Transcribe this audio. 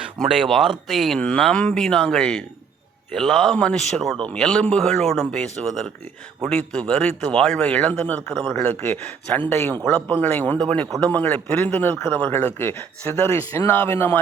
உம்முடைய வார்த்தையை நம்பி நாங்கள் எல்லா மனுஷரோடும் எலும்புகளோடும் பேசுவதற்கு, குடித்து வெறித்து வாழ்வை இழந்து நிற்கிறவர்களுக்கு, சண்டையும் குழப்பங்களையும் உண்டு பண்ணி குடும்பங்களை பிரிந்து நிற்கிறவர்களுக்கு, சிதறி சின்னாபின்னமாய்.